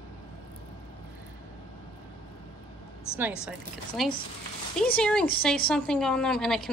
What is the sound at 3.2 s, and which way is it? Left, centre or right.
A woman's voice, centre.